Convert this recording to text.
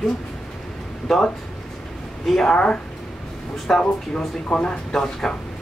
www.drgustavoquirozlicona.com.